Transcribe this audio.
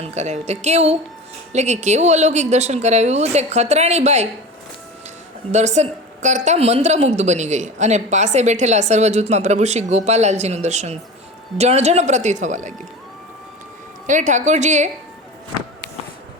કરાવ્યું. તે કેવું? એટલે કે કેવું અલૌકિક દર્શન કરાવ્યું? તે ખતરાણીબાઈ દર્શન કરતા મંત્રમુગ્ધ બની ગઈ અને પાસે બેઠેલા સર્વજૂથમાં પ્રભુ શ્રી ગોપાલલાલજીનું દર્શન જણજણ પ્રતિ થવા લાગ્યું. એટલે ઠાકોરજીએ